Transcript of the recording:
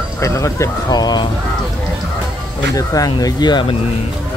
เป็นแล้วก็เจ็บคอ มันจะสร้างเนื้อเยื่อมัน